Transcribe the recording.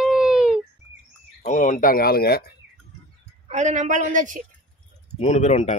அவங்க வந்துட்டாங்க ஆளுங்க. அது நம்மளால வந்தாச்சு. 3 பேர் வந்துட்டாங்க.